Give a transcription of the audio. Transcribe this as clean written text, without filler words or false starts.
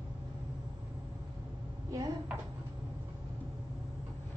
Yeah.